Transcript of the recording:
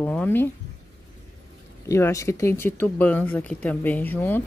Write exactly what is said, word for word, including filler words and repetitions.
Homem. E eu acho que tem titubans aqui também junto.